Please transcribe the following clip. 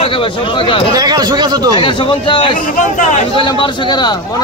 1100 গেছে তো। 1150। আমি কইলাম 1200 কেরা।